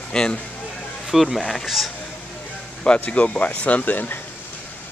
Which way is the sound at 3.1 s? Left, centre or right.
Left.